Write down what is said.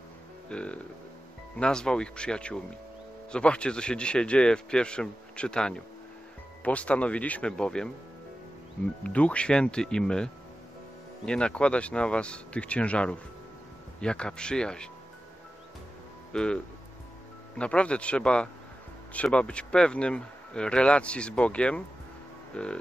Nazwał ich przyjaciółmi. Zobaczcie, co się dzisiaj dzieje w pierwszym czytaniu. Postanowiliśmy bowiem, Duch Święty i my, nie nakładać na was tych ciężarów. Jaka przyjaźń. Naprawdę trzeba być pewnym relacji z Bogiem.